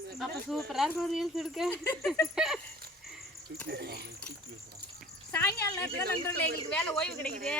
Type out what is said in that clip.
அப்ப சூப்பரா இருக்கும் ரீல்ஸ் எடுக்க. சாயங்காலம் நேரத்துல நண்பர்களே எங்களுக்கு வேலை ஓய்வு கிடைக்குது.